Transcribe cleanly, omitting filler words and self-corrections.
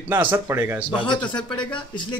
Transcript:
कितना असर पड़ेगा इस बार? बहुत असर पड़ेगा, इसलिए।